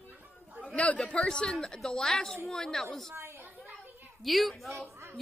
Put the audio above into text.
No, the person, the last one that was you.